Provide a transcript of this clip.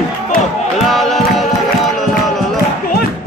La la la la la la la la.